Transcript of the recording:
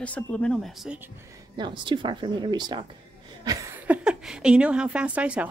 A subliminal message? No, it's too far for me to restock. And you know how fast I sell.